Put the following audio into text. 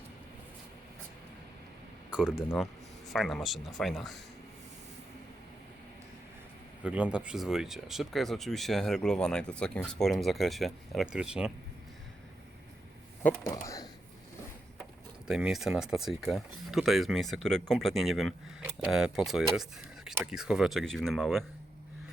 Kurde no, fajna maszyna, fajna. Wygląda przyzwoicie. Szybka jest oczywiście regulowana i to w całkiem sporym zakresie elektrycznie. Hopa. Tutaj miejsce na stacyjkę. Tutaj jest miejsce, które kompletnie nie wiem, po co jest. Jakiś taki schoweczek dziwny mały.